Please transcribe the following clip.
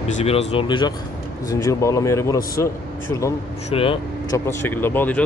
Bizi biraz zorlayacak. Zincir bağlama yeri burası. Şuradan şuraya çapraz şekilde bağlayacağız.